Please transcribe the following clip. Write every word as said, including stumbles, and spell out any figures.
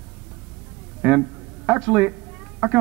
And actually, I kind